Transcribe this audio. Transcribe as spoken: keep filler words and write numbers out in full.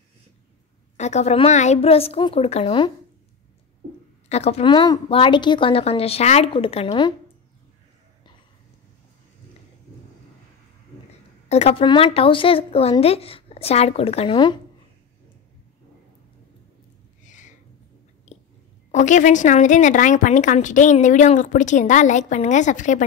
அதுக்கப்புறமா ஐப்ரோஸ்க்கும் கொடுக்கணும். அதுக்கப்புறமா பாடிக்கு கொஞ்சம் கொஞ்சம் ஷேட் கொடுக்கணும். அதுக்கப்புறமா டவுசர்ஸ்க்கு வந்து ஷேட் கொடுக்கணும். ஓகே ஃப்ரெண்ட்ஸ், நான் வந்துட்டு இந்த டிராயிங் பண்ணி காமிச்சிட்டேன். இந்த வீடியோ உங்களுக்கு பிடிச்சிருந்தா லைக் பண்ணுங்கள், சப்ஸ்கிரைப் பண்ணுங்கள்.